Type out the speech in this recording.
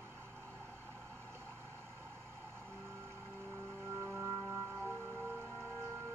(no speech)